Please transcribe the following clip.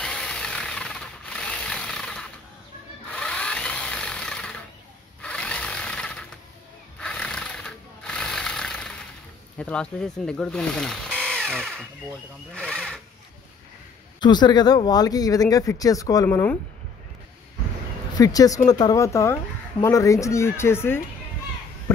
అయితే లాస్ట్లో చేసింది దగ్గర. ఓకే. చూసారు కదా, వాళ్ళకి ఈ విధంగా ఫిట్ చేసుకోవాలి మనం. ఫిట్ చేసుకున్న తర్వాత మనం రెంచ్ని యూజ్ చేసి.